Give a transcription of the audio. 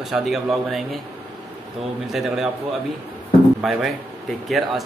तो शादी का ब्लॉग बनाएंगे। तो मिलते हैं तगड़े आपको अभी। Bye bye, take care. आज।